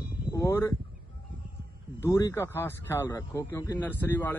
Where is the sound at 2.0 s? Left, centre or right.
Centre.